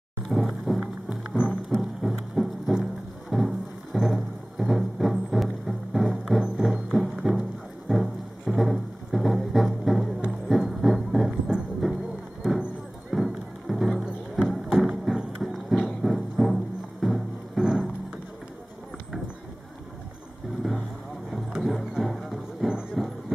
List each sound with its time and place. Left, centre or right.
0.3 s music: centre
13.1 s music: centre
21.3 s music: centre